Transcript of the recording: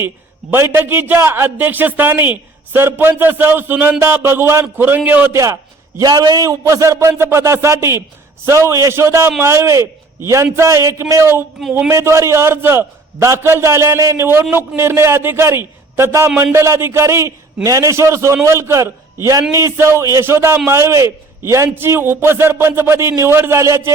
बैठकीच्या अध्यक्षस्थानी सरपंच सौ सुनंदा भगवान खुरंगे होत्या. यावेळी उपसरपंच पदासाठी सौ यशोदा माळवे यांचा एकमेव उमेदवारी अर्ज दाखल झाल्याने निवडणूक निर्णय अधिकारी तथा मंडल अधिकारी ज्ञानेश्वर सोनवलकर यांनी सौ यशोदा माळवे यांची उपसरपंचपदी निवड झाल्याचे.